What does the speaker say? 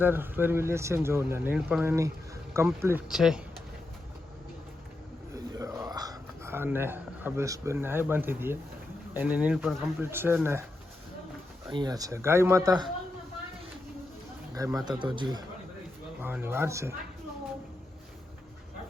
અંદર ફેરવી લે છે ને. જો, અહીંયા નીણ પણ એની કમ્પ્લીટ છે. અને આ બેસબેનને આ બાંધી દઈએ, એની નીણ પણ કમ્પ્લીટ છે. ને અહીંયા છે ગાય માતા. ગાય માતા તો હજી આવવાની વાર છે.